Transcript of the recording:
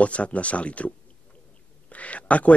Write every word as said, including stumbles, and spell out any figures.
Ocat na salitru. Ako je